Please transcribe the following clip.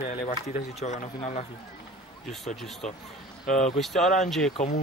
Le partite si giocano fino alla fine. Giusto, giusto. Queste orange comunque.